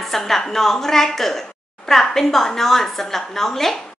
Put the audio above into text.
สำหรับน้องแรกเกิด ปรับเป็นเบาะนอนสำหรับน้องเล็ก